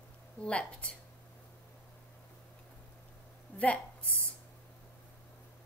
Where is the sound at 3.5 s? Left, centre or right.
Left.